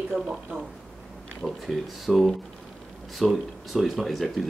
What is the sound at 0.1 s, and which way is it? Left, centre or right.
Speech, centre.